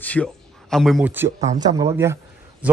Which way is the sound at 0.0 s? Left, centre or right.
Centre.